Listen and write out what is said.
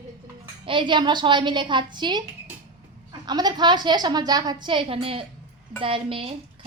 এই যে আমরা সবাই মিলে খাচ্ছি, আমাদের খাওয়া শেষ। আমার যা খাচ্ছে এখানে দায়ের মেয়ে।